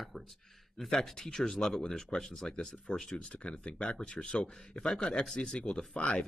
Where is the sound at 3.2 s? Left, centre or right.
Left.